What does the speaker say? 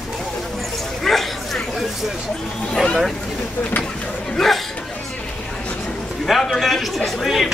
You have their Majesty's leave.